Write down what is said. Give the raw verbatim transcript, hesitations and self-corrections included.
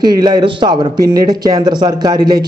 കീഴിലായിരുന്നു സ്ഥാപനം. പിന്നീട് കേന്ദ്ര സർക്കാരിലേക്ക്.